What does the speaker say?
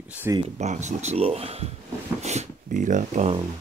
You can see the box looks a little beat up.